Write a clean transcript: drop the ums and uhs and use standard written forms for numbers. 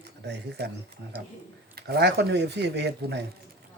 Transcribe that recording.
ได้คือกันนะครับก็หลายคนอยู่ FC ไปเฮ็ดบุญให้